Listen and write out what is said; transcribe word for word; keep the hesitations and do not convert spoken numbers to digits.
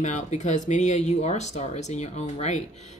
Out because many of you are stars in your own right.